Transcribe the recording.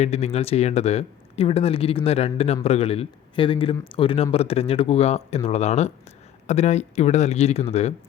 വേണ്ടി നിങ്ങൾ ചെയ്യേണ്ടത് ഇവിടെ നൽകിയിരിക്കുന്ന രണ്ട് നമ്പറുകളിൽ ഏതെങ്കിലും ഒരു നമ്പർ തിരഞ്ഞെടുക്കുക എന്നുള്ളതാണ്. അതിനായി ഇവിടെ നൽകിയിരിക്കുന്നത്.